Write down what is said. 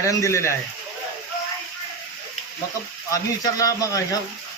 भाड्याने दिलेले आहे. मग आम्ही विचारला, मग ह्या.